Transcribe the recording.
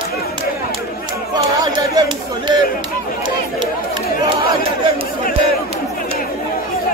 Fò Ariel demisyone. Fò Ariel demisyone.